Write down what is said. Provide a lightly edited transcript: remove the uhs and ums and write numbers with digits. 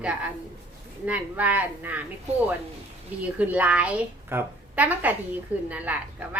ก็อันนั่นว่าหน้าแม่ครูอันดีขึ้นหลาย ครับ แต่มันก็ดีขึ้นนั่นแหละก็ว่